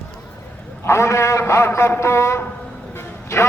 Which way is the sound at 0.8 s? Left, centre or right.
Left.